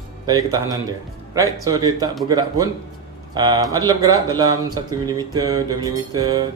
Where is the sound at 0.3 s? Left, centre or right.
Centre.